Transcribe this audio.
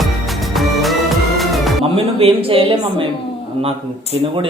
Mummy నువ్వేం చేయలే mummy, నాకు తిని కూడా.